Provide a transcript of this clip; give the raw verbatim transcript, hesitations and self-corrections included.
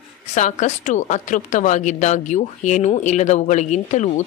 ಸಾಕಷ್ಟು ಅತೃಪ್ತವಾಗಿದ್ದಾಗ್ಯೂ ಏನೂ ಇಲ್ಲದವುಗಳಿಗಿಂತಲೂ.